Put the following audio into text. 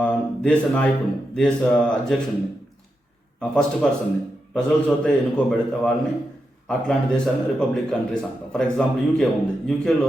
దేశ నాయకుడిని, దేశ అధ్యక్షుడిని, ఫస్ట్ పర్సన్ని ప్రజల చేత ఎన్నుకోబడితే వాళ్ళని, అట్లాంటి దేశాన్ని రిపబ్లిక్ కంట్రీస్ అంటాం. For example UK ఉంది. యూకేలో.